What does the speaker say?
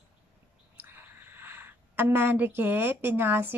အမှန်တကယ်ပညာရှိ။